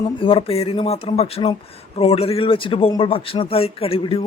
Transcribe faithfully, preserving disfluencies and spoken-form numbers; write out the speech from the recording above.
ഇവർ പേരിന് മാത്രം ഭക്ഷണം റോഡരികിൽ വെച്ചിട്ട് പോകുമ്പോൾ ഭക്ഷണത്തായി കടിപിടി.